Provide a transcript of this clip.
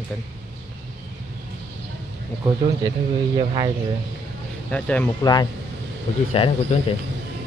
Cô chú anh chị thấy video hay thì nhớ cho em một like và chia sẻ đến cô chú anh chị.